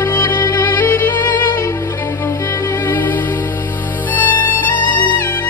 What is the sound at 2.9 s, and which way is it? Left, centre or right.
Music, left.